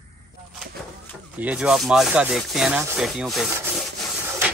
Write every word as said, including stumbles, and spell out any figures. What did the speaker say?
ये जो आप मार्का देखते हैं ना पेटियों पे।